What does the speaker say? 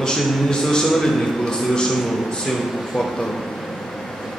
Отношении несовершеннолетних было совершено 7 фактов.